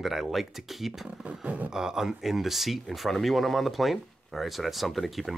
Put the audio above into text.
That I like to keep in the seat in front of me when I'm on the plane. All right, so that's something to keep in